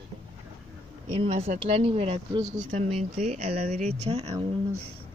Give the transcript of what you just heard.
En Mazatlán y Veracruz, justamente a la derecha, a unos